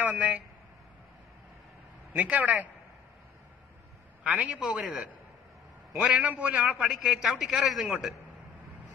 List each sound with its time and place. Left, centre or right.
0.0 s speech: right
2.1 s a man's voice: right
4.2 s a man's voice: right
4.6 s a man's voice: centre
5.9 s a man's voice: right
6.7 s a man's voice: centre